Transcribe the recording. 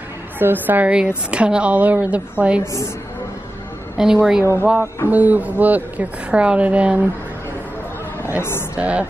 So sorry, it's kind of all over the place. Anywhere you walk, move, look, you're crowded in by stuff.